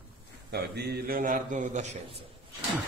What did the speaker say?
No, di Leonardo D'Ascenzo.